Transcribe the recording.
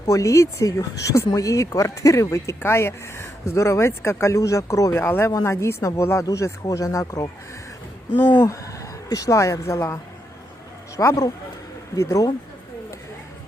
Поліцію, що з моєї квартири витікає здоровецька калюжа крові, але вона дійсно була дуже схожа на кров. Ну, пішла я, взяла швабру, відро.